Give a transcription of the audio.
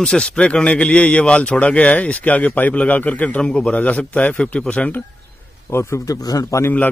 से स्प्रे करने के लिए ये वाल छोड़ा गया है। इसके आगे पाइप लगा करके ड्रम को भरा जा सकता है 50% और 50% पानी मिला।